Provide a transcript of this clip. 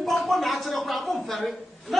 Mpo na akyerɛ koraa momfɛre. Na.